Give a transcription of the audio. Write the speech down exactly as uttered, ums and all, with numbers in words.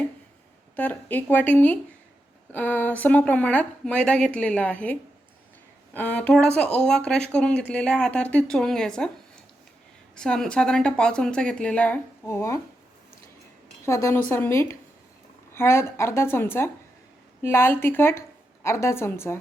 तर एक वाटी मी समप्रमाणात मैदा घेतलेला आहे. थोडासा ओवा क्रश करून घेतलेला आहे, हातावरतीच चोळून घ्यायचा. सा साधारणतः पाव चमचा घेतलेला आहे ओवा. स्वादानुसार मीठ, हळद अर्धा चमचा, लाल तिखट अर्धा चमचा.